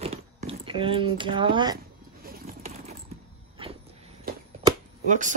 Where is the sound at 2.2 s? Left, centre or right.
Right.